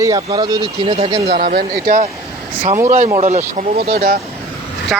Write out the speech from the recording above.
আপনারা যদি চিনে থাকেন জানাবেন। এটা সামুরাই মডেলের, সম্ভবত এটা।